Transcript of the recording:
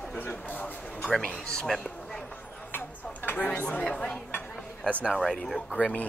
Grimmy Smip. Grimmy Smip. That's not right either. Grimmy.